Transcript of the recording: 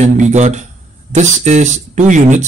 We got this is 2 units.